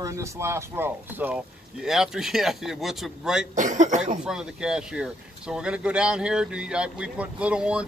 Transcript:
In this last row. So after, yeah, which right in front of the cashier. So we're going to go down here. We put little orange.